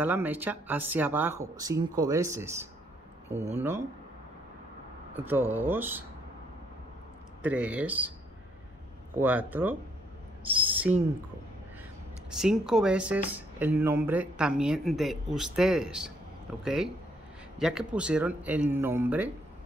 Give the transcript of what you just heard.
La mecha hacia abajo 5 veces. 1, 2, 3, 4, 5. 5 veces el nombre también de ustedes, ¿ok? Ya que pusieron el nombre,